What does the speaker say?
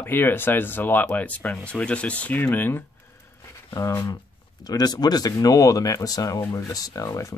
Here it says it's a lightweight spring, so we're just assuming, we'll just ignore the mat. We're saying, we'll move this out of the way.